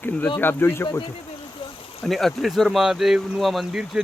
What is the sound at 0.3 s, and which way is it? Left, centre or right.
Speech, left.